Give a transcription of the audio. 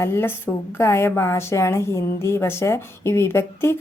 നല്ല സുഖമായ ഭാഷയാണ് ഹിന്ദി. പക്ഷേ ഈ വിഭക്തി